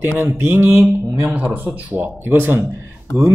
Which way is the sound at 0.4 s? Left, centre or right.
Right.